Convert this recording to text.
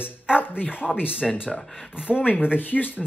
At the Hobby Center, performing with the Houston